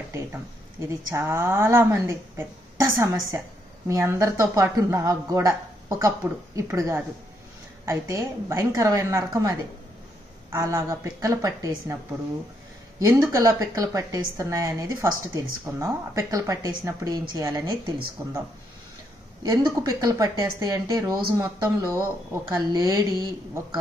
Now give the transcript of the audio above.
పట్టేయటం ఇది చాలామంది పెద్ద సమస్య. మీ అందరితో పాటు నాకు కూడా ఒకప్పుడు, ఇప్పుడు కాదు. అయితే భయంకరమైన నరకం అది. అలాగా పిక్కలు పట్టేసినప్పుడు ఎందుకు అలా పిక్కలు పట్టేస్తున్నాయి అనేది ఫస్ట్ తెలుసుకుందాం. ఆ పిక్కలు పట్టేసినప్పుడు ఏం చేయాలనేది తెలుసుకుందాం. ఎందుకు పిక్కలు పట్టేస్తాయి అంటే, రోజు మొత్తంలో ఒక లేడీ ఒక